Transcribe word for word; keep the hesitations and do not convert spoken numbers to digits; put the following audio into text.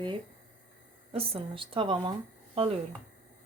Isınmış tavama alıyorum.